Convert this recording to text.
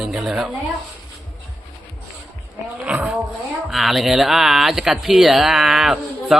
ล่นกันเลยครับ แล้ว แมวเริ่มออกแล้ว อะไรไงแล้วจะกัดพี่เหรออ้าว